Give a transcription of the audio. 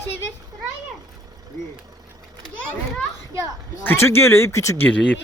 Çevir. Gel. Ya. Küçük geliyor ip, küçük geliyor ip.